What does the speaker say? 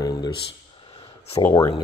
This flooring.